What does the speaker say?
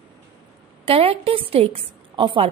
Characteristics of our